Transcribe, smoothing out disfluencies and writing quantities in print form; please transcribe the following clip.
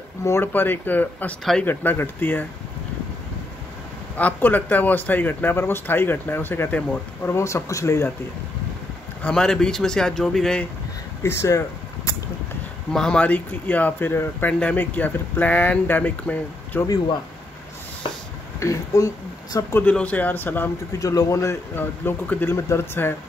मोड़ पर एक अस्थाई घटना घटती है। आपको लगता है वो अस्थाई घटना है, पर वो स्थायी घटना है, उसे कहते हैं मौत, और वो सब कुछ ले जाती है। हमारे बीच में से आज जो भी गए इस महामारी की या फिर पेंडेमिक या फिर प्लैनडेमिक में जो भी हुआ, उन सबको दिलों से यार सलाम, क्योंकि जो लोगों के दिल में दर्द है।